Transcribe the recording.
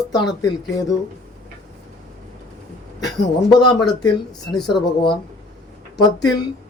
ஸ்தானத்தில் கேது, 9ஆம் இடத்தில் சனீஸ்வர பகவான், 10இல்